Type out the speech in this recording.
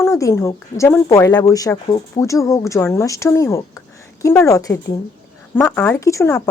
কোনো দিন হোক, যেমন পয়লা বৈশাখ হোক, পুজো হোক, জন্মাষ্টমী হোক কিংবা রথের দিন, মা আর কিছু না।